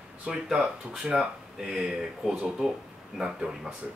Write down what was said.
そういった特殊な構造となっております。